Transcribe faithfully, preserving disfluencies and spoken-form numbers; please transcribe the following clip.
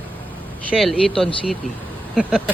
Shell, Eton City.